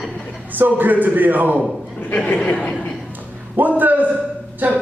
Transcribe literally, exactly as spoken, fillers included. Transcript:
So good to be at home. What does